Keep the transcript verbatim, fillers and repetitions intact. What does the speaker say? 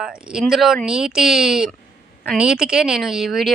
ఇందులో నీతి నీతికే నేను ఈ వీడియో.